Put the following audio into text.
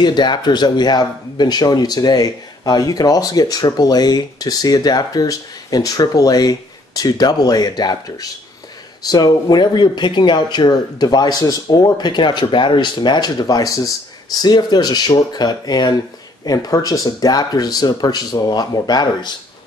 Adapters that we have been showing you today, you can also get AAA to C adapters and AAA to AA adapters. So whenever you're picking out your devices or picking out your batteries to match your devices, see if there's a shortcut and purchase adapters instead of purchasing a lot more batteries.